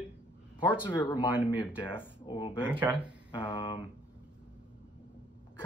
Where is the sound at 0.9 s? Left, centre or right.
Centre.